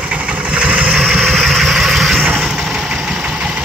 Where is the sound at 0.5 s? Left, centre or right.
Right.